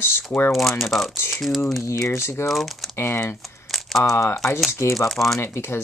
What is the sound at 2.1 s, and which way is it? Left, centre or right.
Speech, left.